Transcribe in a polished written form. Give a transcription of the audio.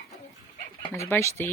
Ось бачите,